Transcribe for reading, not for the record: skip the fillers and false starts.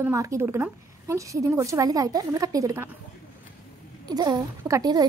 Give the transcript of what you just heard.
ഒന്ന് മാർക്ക് ചെയ്ത് കൊടുക്കണം. അതിനുശേഷം ഇതിന് കുറച്ച് വലുതായിട്ട് നമ്മൾ കട്ട് ചെയ്തെടുക്കണം. ഇത് കട്ട് ചെയ്ത്.